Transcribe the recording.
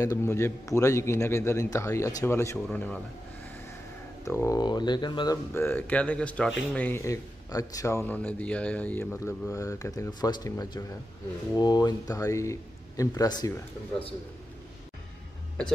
तो मुझे पूरा यकीन है कि इधर इंतहाई अच्छे वाला शोर होने वाला है। तो लेकिन मतलब कह लें कि स्टार्टिंग में ही एक अच्छा उन्होंने दिया है ये, मतलब कहते हैं कि फ़र्स्ट इमेज जो है वो इंतहाई इम्प्रेसिव है। इम्प्रेसिव है। अच्छा।